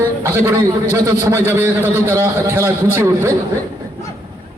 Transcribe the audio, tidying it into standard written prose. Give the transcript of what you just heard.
আশা করি যত সময় যাবে ততই তারা খেলা গুছিয়ে উঠবে।